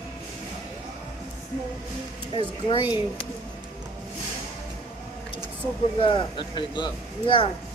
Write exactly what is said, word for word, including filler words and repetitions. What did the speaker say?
It's green. Super good. That's pretty good. Yeah.